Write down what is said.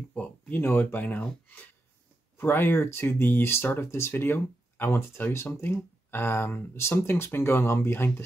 Well, you know it by now. Prior to the start of this video, I want to tell you something. Something's been going on behind the